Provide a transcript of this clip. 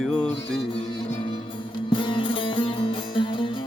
Diyor.